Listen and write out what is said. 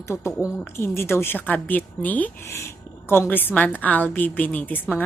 Totoong hindi daw siya kabit ni Congressman Albee Benitez. Mga